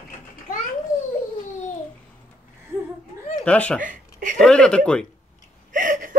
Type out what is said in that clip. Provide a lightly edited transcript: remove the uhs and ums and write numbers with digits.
Гони. Таша, кто это такой?